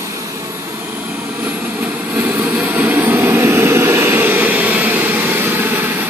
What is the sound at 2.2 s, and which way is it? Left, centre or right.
Vehicle, right.